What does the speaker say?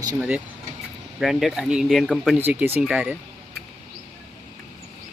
मध्ये ब्रँडेड आणि इंडियन कंपनीचे केसिंग टायर आहे.